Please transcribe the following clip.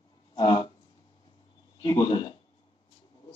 কি বোঝা যায়?